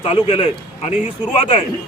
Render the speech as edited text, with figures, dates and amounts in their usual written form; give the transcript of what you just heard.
चालू केलं आहे आणि ही सुरुवात आहे.